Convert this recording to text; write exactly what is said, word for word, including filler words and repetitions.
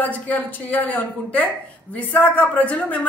రాజకీయాలు చేయాలి అనుకుంటే విశాఖ ప్రజలు మిమ్మల్ని.